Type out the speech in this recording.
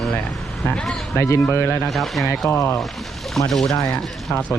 แหละนะได้ยินเบอร์แล้วนะครับ ยังไงก็ มาดูได้ฮะถ้าสน